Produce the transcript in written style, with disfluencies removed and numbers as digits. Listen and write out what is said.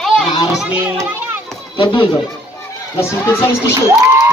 Naaras ni Cabildo. Last 15 seconds to shoot.